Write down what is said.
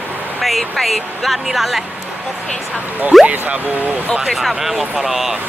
ไปร้านนี้ร้านอะไร โอเคชาบู โอเคชาบู โอเคชาบู หน้ามฟร.